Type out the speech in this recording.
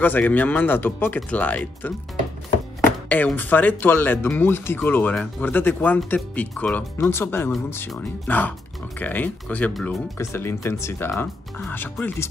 Cosa che mi ha mandato Pocket Light è un faretto a LED multicolore. Guardate quanto è piccolo. Non so bene come funzioni. No, ok, così è blu. Questa è l'intensità. Ah, c'ha pure il display.